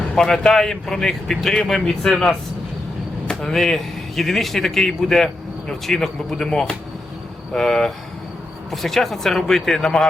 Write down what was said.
Пам'ятаємо про них, підтримуємо. І це в нас не єдиничний такий буде вчинок. Ми будемо повсякчасно це робити, намагатися.